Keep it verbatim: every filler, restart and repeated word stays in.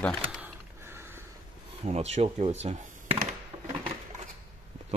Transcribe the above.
Да. Он отщелкивается.